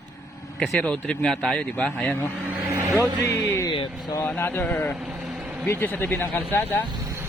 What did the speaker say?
Kasi road trip nga tayo, di ba? Ayan oh. Road trip! So another video sa tabi ng kalsada.